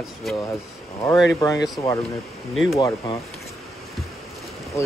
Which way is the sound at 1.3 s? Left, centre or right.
Centre.